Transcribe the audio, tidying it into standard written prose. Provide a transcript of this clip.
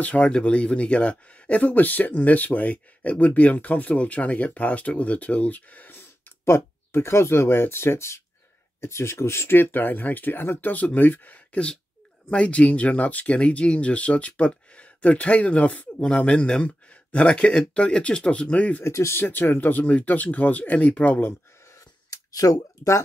It's hard to believe when you get a... If it was sitting this way, it would be uncomfortable trying to get past it with the tools. But because of the way it sits, it just goes straight down, hangs straight, and it doesn't move, because my jeans are not skinny jeans as such, but they're tight enough when I'm in them that it just doesn't move. It just sits there and doesn't move, doesn't cause any problem. So that